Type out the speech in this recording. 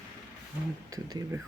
От туди.